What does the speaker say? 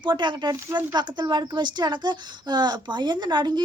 போட்டு என்கிட்ட எடுத்துகிட்டு வந்து பக்கத்தில் படுக்க வச்சுட்டு எனக்கு பயந்து நடுங்கி.